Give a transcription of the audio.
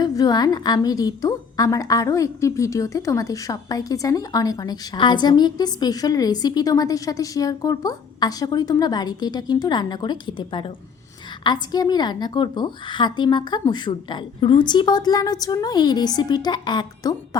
Everyone, আমি ঋতু। আমার আরও একটি ভিডিওতে তোমাদের সবাইকে জানাই অনেক অনেক স্বাগত। আজ আমি একটি স্পেশাল রেসিপি তোমাদের সাথে শেয়ার করব। আশা করি তোমরা বাড়িতে এটা কিন্তু রান্না করে খেতে পারো। আজকে আমি রান্না করব হাতে মাখা মুসুর ডাল। রুচি বদলানোর জন্য এই রেসিপিটা একদম।